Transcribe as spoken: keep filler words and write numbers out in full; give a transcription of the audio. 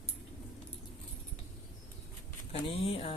คราวนี้